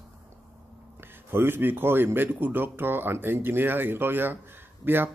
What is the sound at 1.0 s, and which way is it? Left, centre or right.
Speech, right.